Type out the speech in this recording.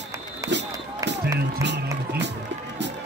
Tanner Todd on the keeper.